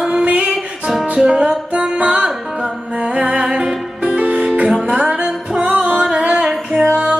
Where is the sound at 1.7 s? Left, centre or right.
Right.